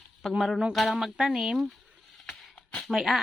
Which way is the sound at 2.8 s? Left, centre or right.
Centre.